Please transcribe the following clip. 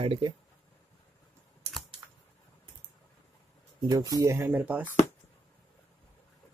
Head के, जो कि ये है मेरे पास।